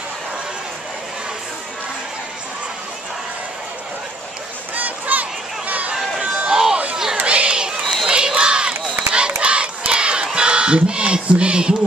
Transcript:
The pass to number 4.